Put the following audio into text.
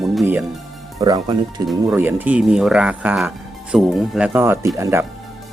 มุนเวียน เราก็นึกถึงเหรียญที่มีราคาสูงและก็ติดอันดับ